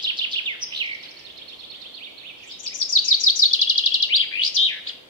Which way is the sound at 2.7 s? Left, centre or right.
Left.